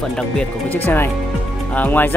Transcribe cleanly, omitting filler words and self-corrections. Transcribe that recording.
Phần đặc biệt của cái chiếc xe này. Ngoài ra.